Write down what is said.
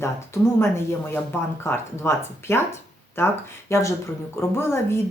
Тому в мене є моя BahnCard 25, так, я вже про нього робила відео.